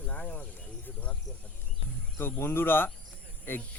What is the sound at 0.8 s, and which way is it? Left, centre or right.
Speech, left.